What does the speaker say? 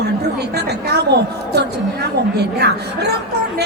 วันพรุ่งนี้ตั้งแต่ 9 โมงจนถึง 5 โมงเย็นค่ะ เริ่มต้น